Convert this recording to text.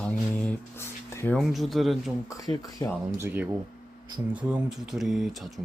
장이 대형주들은 좀 크게 크게 안 움직이고 중소형주들이 자주.